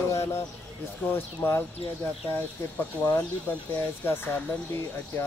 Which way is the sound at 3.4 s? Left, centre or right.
Left.